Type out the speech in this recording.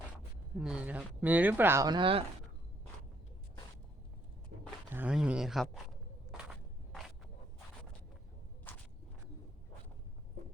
นี่นะครับ มีหรือเปล่านะฮะ ไม่มีครับ